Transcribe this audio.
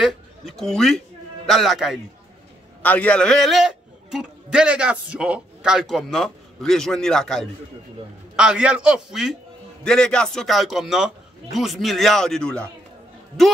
Li kouri, l al lakay li. Ariel rele tout delegasyon caricom nan rejwenn li lakay li. Ariel ofri delegasyon caricom nan 12 milya de dola.